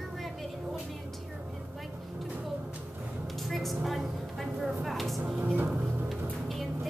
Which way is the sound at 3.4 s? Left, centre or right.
Centre.